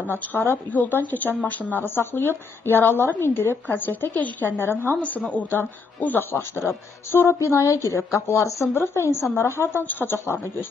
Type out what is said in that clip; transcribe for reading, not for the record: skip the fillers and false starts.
Çıxarıb, yoldan keçən maşınları saxlayıb, yaralıları mindirib, konsertə gecikənlərin hamısını oradan uzaqlaşdırıb. Sonra binaya girib, qapıları sındırıb və insanlara hardan çıxacaqlarını göstərib.